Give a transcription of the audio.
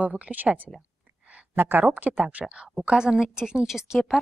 Выключателя. На коробке также указаны технические параметры.